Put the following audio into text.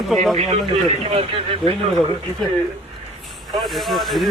Derin nefes al. Yeter.